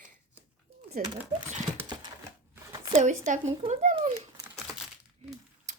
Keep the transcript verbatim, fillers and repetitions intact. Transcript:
Це також. Це ось так ми кладемо.